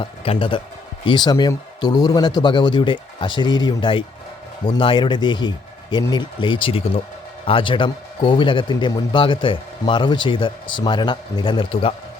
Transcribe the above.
കണ്ടത്. ഈ സമയം തുളൂർവനത്ത് ഭഗവതിയുടെ അശരീരിയുണ്ടായി. മുന്നായരുടെ ദേഹി എന്നിൽ ലയിച്ചിരിക്കുന്നു. ആ ജഡം കോവിലകത്തിന്റെ മുൻഭാഗത്ത് മറവ് ചെയ്ത് സ്മരണ നിലനിർത്തുക.